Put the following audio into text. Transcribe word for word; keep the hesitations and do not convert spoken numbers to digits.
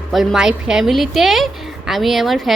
বল, মাই ফ্যামিলিতে আমি আমার।